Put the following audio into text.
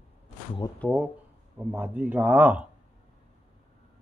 그것도 마디가.